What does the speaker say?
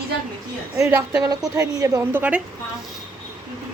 এই রাত্রেবেলা কোথায় নিয়ে যাবে অন্ধকারে?